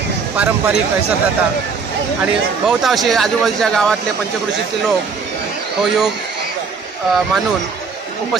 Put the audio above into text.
पारंपरिक हयसर जाता आणि बहुतांशी आजूबाजूच्या गावातले पंचक्रोशीतले लोक हो योग मानून.